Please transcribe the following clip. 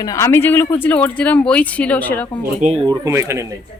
না, আমি যেগুলো খুঁজছিলাম ওর যেরকম বই ছিল সেরকম বই। ওরকম এখানে নেই।